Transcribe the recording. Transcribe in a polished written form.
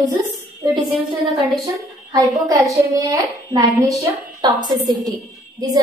It is used in the condition hypocalcemia and magnesium toxicity. These